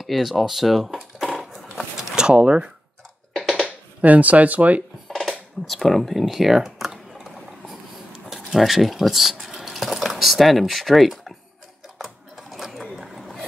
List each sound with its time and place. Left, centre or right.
0.0 s speech: centre
1.3 s a sound: centre
2.1 s speech: right
4.0 s speech: right
5.0 s dishes: centre
5.7 s typing: centre
8.3 s speech: centre
12.9 s a sound: centre